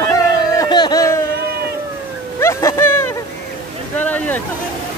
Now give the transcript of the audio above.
इधर आइए।